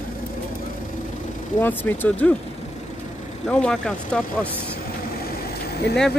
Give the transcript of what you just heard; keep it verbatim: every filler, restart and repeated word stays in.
Wants me to do. No one can stop us. In every